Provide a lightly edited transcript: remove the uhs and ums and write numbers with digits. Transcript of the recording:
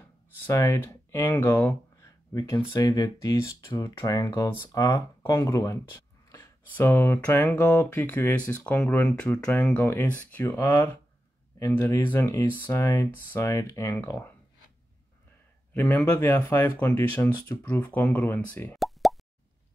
Side, angle, we can say that these two triangles are congruent. So triangle PQS is congruent to triangle SQR, and the reason is side, side, angle. Remember, there are 5 conditions to prove congruency.